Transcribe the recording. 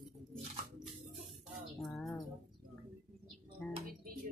Wow. Yan.